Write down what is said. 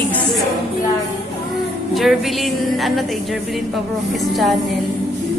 Vlog. Jerbilin, ano tayo? Jerbilin Pabroques Channel.